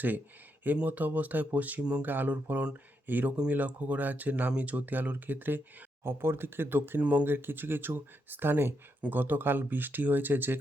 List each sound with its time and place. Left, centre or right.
0.9 s speech: right
6.0 s speech: right
7.0 s speech: right
7.3 s speech: right